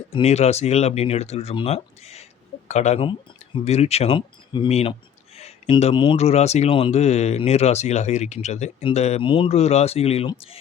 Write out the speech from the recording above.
நீர் ராசிகள் அப்படின்னு எடுத்துக்கிட்டோம்னா கடகம், விருட்சகம், மீனம். இந்த 3 ராசிகளும் வந்து நீர் ராசிகளாக இருக்கின்றது. இந்த 3 ராசிகளிலும்.